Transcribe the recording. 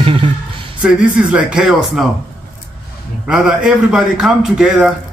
So this is like chaos now. Rather, everybody come together.